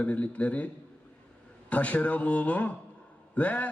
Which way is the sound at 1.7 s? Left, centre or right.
Left.